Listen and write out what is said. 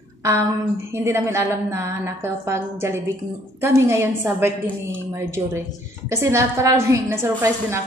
Hindi namin alam na nakapag-Jollibee kami ngayon sa birthday ni Marjorie. Kasi parang na-surprise din ako.